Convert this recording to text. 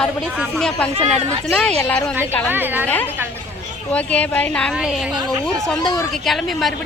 மறுபடியும் சிஸ்மியா ஃபங்க்ஷன் நடந்துச்சுன்னா எல்லாரும் வந்து கலந்துக்குங்க. Okay bye. நாங்களும் எங்கள் ஊர் சொந்த ஊருக்கு கிளம்பி மறுபடியும்.